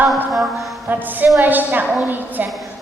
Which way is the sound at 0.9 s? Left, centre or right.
Right.